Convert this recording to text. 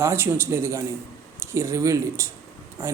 దాచి ఉంచలేదు, కానీ he revealed it. ఆయన.